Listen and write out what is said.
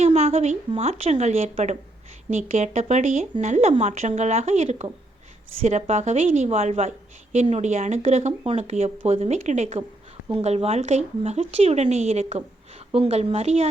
நிச்சயமாகவே மாற்றங்கள் ஏற்படும். நீ கேட்டபடியே நல்ல மாற்றங்களாக இருக்கும். சிறப்பாகவே நீ வாழ்வாய். என்னுடைய அனுகிரகம் உனக்கு எப்போதுமே கிடைக்கும். உங்கள் வாழ்க்கை மகிழ்ச்சியுடனே இருக்கும். உங்கள் மரியாதை.